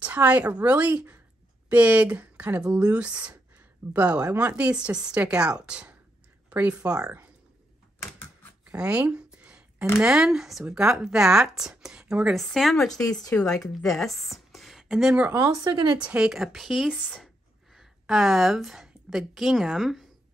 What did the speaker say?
tie a really big kind of loose bow. I want these to stick out pretty far. Okay, and then, so we've got that, and we're gonna sandwich these two like this. And then we're also gonna take a piece of the gingham.